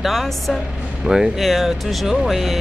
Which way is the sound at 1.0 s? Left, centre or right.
Centre.